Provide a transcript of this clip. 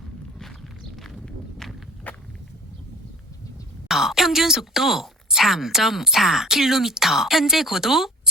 평균 속도 3.4km, 현재 고도.